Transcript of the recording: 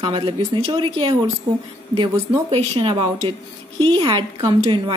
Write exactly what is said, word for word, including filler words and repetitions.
मतलब कि उसने चोरी किया है हॉर्स को। There was no question about it. He had come to invite.